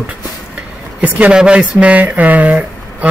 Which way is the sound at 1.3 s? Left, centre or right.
Centre.